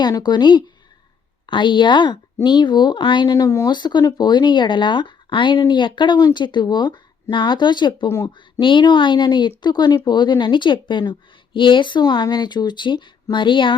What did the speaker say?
అనుకొని, అయ్యా, నీవు ఆయనను మోసుకొని పోయిన యెడల ఆయనను ఎక్కడ ఉంచితివో నాతో చెప్పుము, నేను ఆయనను ఎత్తుకొని పోదునని చెప్పెను. యేసు ఆమెను చూచి, మరియా.